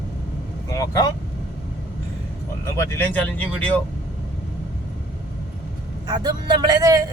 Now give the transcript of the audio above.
നോക്കാം, ഒന്നും പറ്റില്ലെങ്കിൽ ചലഞ്ചിങ് വീഡിയോ. അതും നമ്മളെ.